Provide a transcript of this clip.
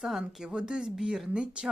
Санки, водозбір, неча.